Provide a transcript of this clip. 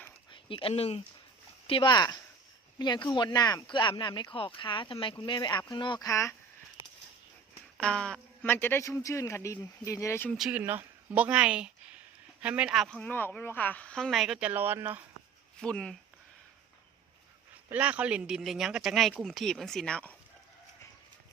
อีกอันนึง ที่ว่า มันยังคือหดน้ำคืออาบน้ำในคอกคะทำไมคุณแม่ไม่อาบข้างนอกคะ มันจะได้ชุ่มชื่นค่ะดินจะได้ชุ่มชื่นเนาะบ่ไง ถ้าแม่นอาบข้างนอกแม่นบ่ค่ะ ข้างในก็จะร้อนเนาะ ฝุ่น เวลาเขาเล่นดินเล่นหยังก็จะง่ายกลุ่มทีบจังซี่นะ